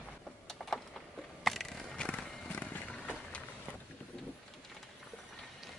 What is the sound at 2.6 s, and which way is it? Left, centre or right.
Vehicle, left.